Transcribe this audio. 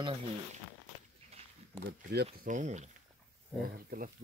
Y de prietos son, mira. Es el que las.